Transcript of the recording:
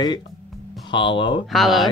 Holo. Holo.